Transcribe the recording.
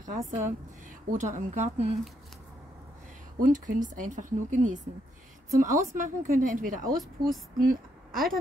Terrasse oder im Garten und könnt es einfach nur genießen. Zum Ausmachen könnt ihr entweder auspusten,